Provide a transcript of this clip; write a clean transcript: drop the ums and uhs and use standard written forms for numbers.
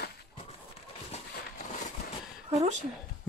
Хороший?